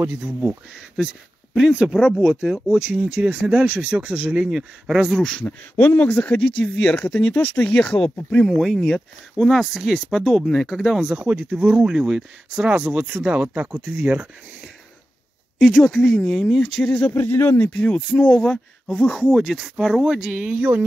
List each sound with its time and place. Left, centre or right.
0.2 s speech: right
0.9 s speech: centre
5.1 s speech: centre
5.8 s speech: left
7.7 s speech: centre
8.5 s speech: centre
11.0 s speech: centre
15.6 s speech: centre
16.8 s speech: left
17.1 s speech: left
17.6 s speech: left
19.2 s speech: centre
20.2 s speech: centre
20.5 s a sound: right